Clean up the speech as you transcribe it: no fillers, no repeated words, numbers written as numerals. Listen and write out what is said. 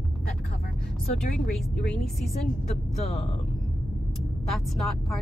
That cover. So during rainy season, that's not part.